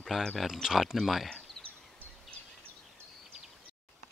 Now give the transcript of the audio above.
Plejer at være den 13. maj.